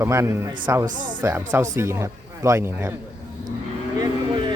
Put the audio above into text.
ประมาณ23 24นะครับร้อยนี่นะครับ